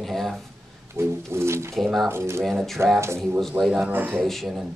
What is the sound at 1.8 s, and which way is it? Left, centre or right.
Speech, centre.